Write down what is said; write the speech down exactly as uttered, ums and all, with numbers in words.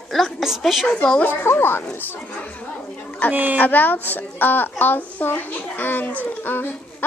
Look, a special bowl with poems. Uh, about uh, author and uh,